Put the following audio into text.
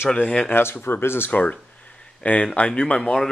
Tried to ask her for a business card, and I knew my monitor.